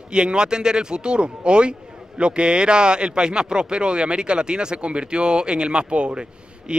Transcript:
Y en no atender el futuro. Hoy, lo que era el país más próspero de América Latina se convirtió en el más pobre. Y